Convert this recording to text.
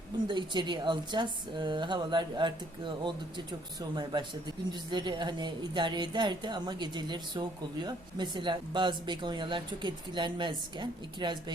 Bunu da içeriye alacağız. Havalar artık oldukça çok soğumaya başladı. Gündüzleri hani idare ederdi ama geceleri soğuk oluyor. Mesela bazı begonyalar çok etkilenmezken kiraz.